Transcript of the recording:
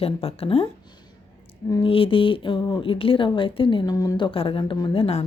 పక్కన. ఇది ఇడ్లీ రవ్వ అయితే నేను ముందు ఒక అరగంట ముందే.